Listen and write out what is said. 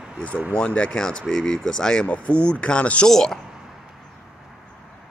is the one that counts, baby, because I am a food connoisseur.